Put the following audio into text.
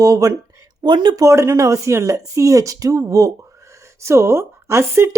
O1 ஒன்று போடணும்னு அவசியம் இல்லை, CH2O. So